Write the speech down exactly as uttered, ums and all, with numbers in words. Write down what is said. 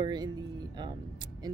In the um, in.